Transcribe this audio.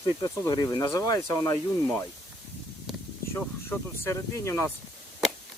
500 гривень. Називається вона Юнмай. Що тут всередині у нас?